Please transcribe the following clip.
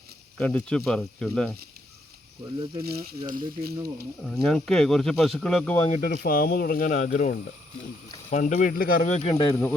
കടിച്ചു പറിക്കും അല്ലേ? കൊല്ലത്തിന് 2 ടിന്ന് പോകണം. ഞങ്ങൾക്ക് കുറച്ച് പശുക്കളൊക്കെ വാങ്ങിയിട്ടൊരു ഫാം തുടങ്ങാൻ ആഗ്രഹമുണ്ട്. പണ്ട് വീട്ടിൽ കറവയൊക്കെ ഉണ്ടായിരുന്നു.